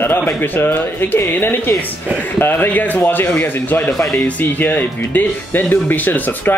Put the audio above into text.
Shut up, Vanquisher. Okay, in any case, thank you guys for watching. I hope you guys enjoyed the fight that you see here. If you did, then do be sure to subscribe.